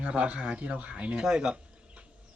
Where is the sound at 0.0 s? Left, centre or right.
Right.